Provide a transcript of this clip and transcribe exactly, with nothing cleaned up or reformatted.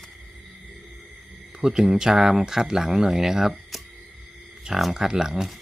พูดถึงชามคลัตช์หลังหน่อยนะครับ ชามคลัตช์หลัง